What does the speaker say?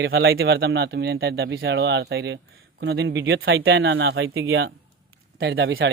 ফালাইতে পারতাম না, তুমি যেন তাইর দাবি ছাড়ো, আর তাইরে কোনোদিন ভিডিওত পাইতায় না, না পাইতে গিয়া তাইর দাবি ছাড়ি।